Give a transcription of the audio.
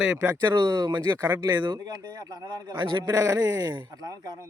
Fracture మంచిగా correct లేదు అని చెప్పినా కానీ. అట్లా అనడానికి కారణం.